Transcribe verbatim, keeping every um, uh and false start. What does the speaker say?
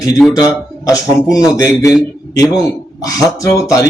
ভিডিওটা সম্পূর্ণ দেখবেন এবং হাতটাও তারিখ।